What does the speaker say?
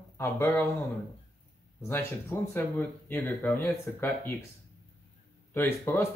а b равно нулю. Значит, функция будет y равняется kx. То есть просто